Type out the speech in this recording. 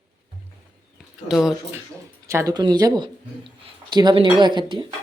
তো চা দুটো নিয়ে যাবো, কীভাবে নেবো এক হাত দিয়ে?